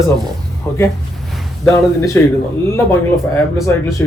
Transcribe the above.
സംഭവം. ഓക്കെ, ഇതാണ് ഇതിന്റെ ഷെയ്ഡ്. നല്ല ഭംഗിയുള്ള ഫാബുലസ് ആയിട്ടുള്ള.